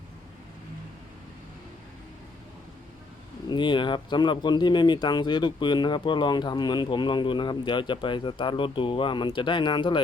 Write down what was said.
นี่นะครับสำหรับคนที่ไม่มีตังค์ซื้อลูกปืนนะครับ ก็ลองทำเหมือนผมลองดูนะครับ เดี๋ยวจะไปสตาร์ทรถดูว่ามันจะได้นานเท่าไหร่